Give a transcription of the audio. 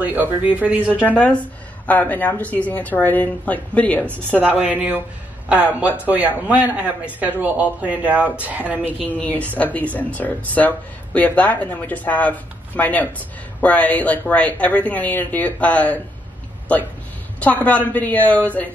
Overview for these agendas, and now I'm just using it to write in like videos, so that way I knew what's going out and when. I have my schedule all planned out, and I'm making use of these inserts. So we have that, and then we just have my notes where I like write everything I need to do, like talk about in videos, anything.